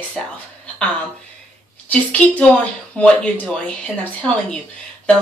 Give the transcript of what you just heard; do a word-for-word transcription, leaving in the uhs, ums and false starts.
Yourself. Um, just keep doing what you're doing, and I'm telling you, the